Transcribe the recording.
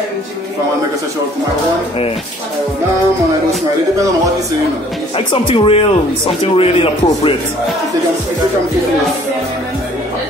If I want to make a sexual to my woman? Yeah. Nah, man, I don't smile. It depends on what you say, you know. Like something real, something really inappropriate. If they come too close.